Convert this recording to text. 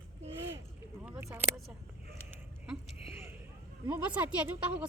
Muab pob txha, muab pob txha. Muab pob txha cia, tub taub hau ko.